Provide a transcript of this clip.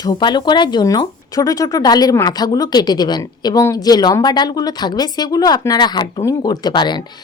ঝোপালো করার জন্য ছোট ছোট ডালের মাথাগুলো কেটে দেবেন এবং যে লম্বা ডালগুলো থাকবে সেগুলো আপনারা হার্ড টুনিং করতে পারেন।